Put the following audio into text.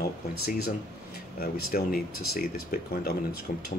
Altcoin season. We still need to see this Bitcoin dominance come tumbling.